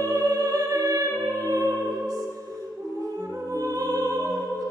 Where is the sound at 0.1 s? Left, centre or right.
Right.